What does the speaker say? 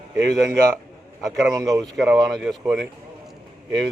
ఏ విధంగా అక్రమంగా ఉసుక రవాణా చేసుకొని ఏ